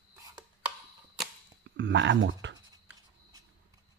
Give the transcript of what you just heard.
Mã 1.